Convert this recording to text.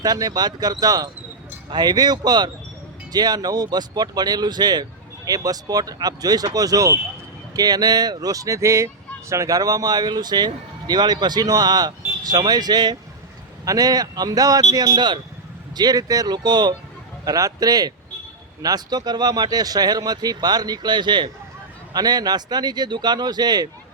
વિસ્તારને બાદ કરતા હાઈવે ઉપર જે આ નવું બસ સ્પોટ બનેલું છે, એ બસ સ્પોટ આપ જોઈ શકો છો કે એને રોશનીથી શણગારવામાં આવેલું છે. દિવાળી પછીનો આ સમય છે અને અમદાવાદની અંદર જે રીતે લોકો રાત્રે નાસ્તો કરવા માટે શહેરમાંથી બહાર નીકળે છે અને નાસ્તાની જે દુકાનો છે.